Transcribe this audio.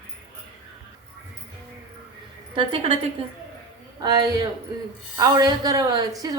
तर तिकडं आवळे गरम शिजवा.